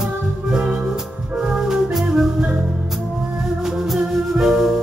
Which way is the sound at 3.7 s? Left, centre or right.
Centre.